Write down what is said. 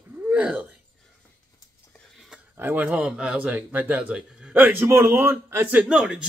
Really? I went home. I was like, my dad's like, hey, did you mow the lawn? I said, no, did